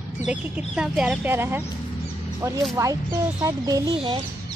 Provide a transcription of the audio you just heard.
देखिए कितना प्यारा प्यारा है। और ये वाइट शायद बेली है।